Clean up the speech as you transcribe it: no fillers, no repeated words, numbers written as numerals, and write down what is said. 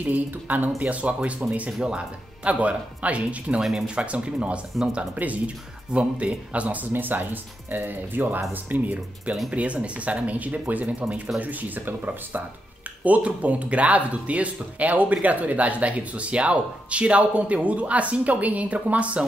Direito a não ter a sua correspondência violada. Agora, a gente que não é membro de facção criminosa, não está no presídio, vamos ter as nossas mensagens violadas primeiro pela empresa, necessariamente, e depois, eventualmente, pela justiça, pelo próprio Estado. Outro ponto grave do texto é a obrigatoriedade da rede social tirar o conteúdo assim que alguém entra com uma ação.